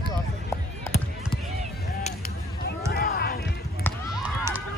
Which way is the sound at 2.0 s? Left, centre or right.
Left.